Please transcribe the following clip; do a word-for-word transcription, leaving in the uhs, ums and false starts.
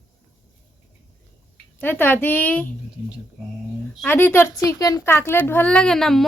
তাই তো আদি? দুই, তিন, চার, পাঁচ। আদি, তোর চিকেন কাকলেট ভাল লাগে না?